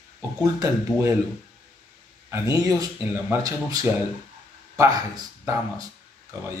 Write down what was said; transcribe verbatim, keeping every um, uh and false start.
Oculta el duelo. Anillos en la marcha nupcial, pajes, damas, caballeros.